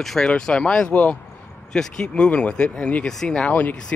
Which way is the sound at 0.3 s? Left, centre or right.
Centre.